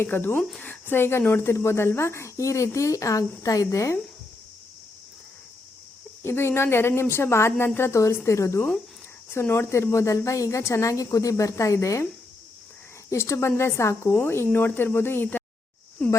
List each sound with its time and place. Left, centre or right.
0.0 s speech: left
6.2 s speech: left
9.3 s speech: left
13.1 s speech: left